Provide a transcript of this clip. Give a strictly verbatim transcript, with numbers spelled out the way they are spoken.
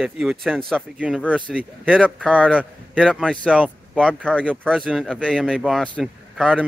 If you attend Suffolk University, hit up Carter, hit up myself, Bob Cargill, president of A M A Boston, Carter.